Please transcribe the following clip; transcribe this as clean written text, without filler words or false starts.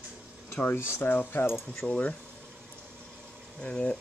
Atari style paddle controller. And it